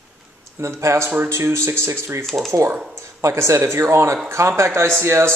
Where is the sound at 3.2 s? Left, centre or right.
Right.